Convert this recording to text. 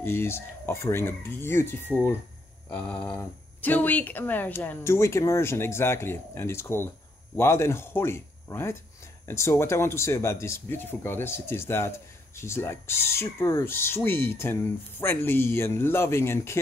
Is offering a beautiful 2-week immersion. 2-week immersion, exactly. And it's called Wild and Holy, right? And so what I want to say about this beautiful goddess, it is that she's like super sweet and friendly and loving and caring.